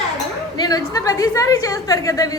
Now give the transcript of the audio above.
నేను వచ్చిన ప్రతిసారి చేస్తారు కదా.